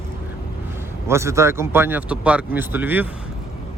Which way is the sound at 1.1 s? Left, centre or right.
Centre.